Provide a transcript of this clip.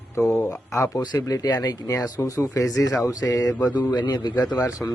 તો આ પોસિબિલિટી અને ત્યાં શું શું ફેઝિસ આવશે એ બધું એની વિગતવાર.